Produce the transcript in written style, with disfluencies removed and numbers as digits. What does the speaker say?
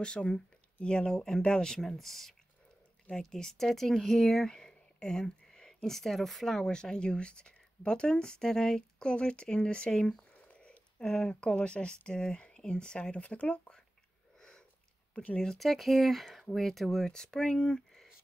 Some yellow embellishments like this tatting here, and instead of flowers I used buttons that I colored in the same colors as the inside of the clock. Put a little tag here with the word spring.